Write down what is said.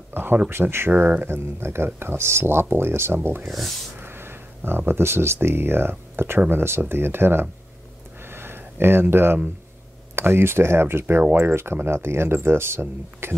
100% sure, and I got it kind of sloppily assembled here. But this is the terminus of the antenna. And I used to have just bare wires coming out the end of this and